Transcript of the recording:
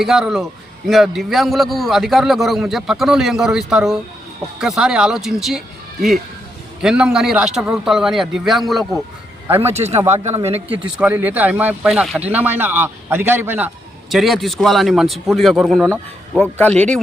అధికారులు ఇంకా దివ్యాంగులకు అధికారులు గౌరవించే పక్కన వాళ్ళు ఏం గౌరవిస్తారు? ఒక్కసారి ఆలోచించి ఈ కేంద్రం కానీ రాష్ట్ర ప్రభుత్వాలు కానీ ఆ దివ్యాంగులకు అమ్మ చేసిన వాగ్దానం వెనక్కి తీసుకోవాలి. లేదా అమ్మాయి పైన కఠినమైన ఆ అధికారి పైన చర్య తీసుకోవాలని మనస్ఫూర్తిగా కోరుకుంటున్నాను. ఒక లేడీ.